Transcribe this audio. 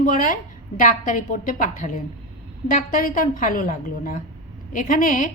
এডিনবরায় ডাক্তারি পড়তে পাঠালেন। ডাক্তারি তার ভালো লাগলো না। এখানে।